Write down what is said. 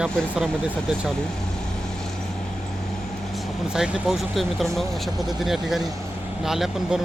या परिसरामध्ये सध्या चालू आहे. आपण साईडने पाहू शकतोय मित्रांनो, अशा पद्धतीने या ठिकाणी नाल्या पण बनवून.